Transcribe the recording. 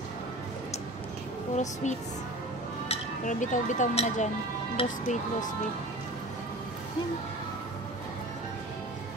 Puro sweets. Pero bitaw-bitaw mo na dyan. Lose weight, lose weight. Yan.